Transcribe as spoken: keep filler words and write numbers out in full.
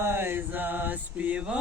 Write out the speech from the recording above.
Заспівай.